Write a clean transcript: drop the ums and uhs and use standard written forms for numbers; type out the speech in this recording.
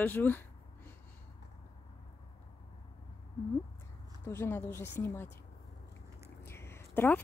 Тоже надо уже снимать. Травки.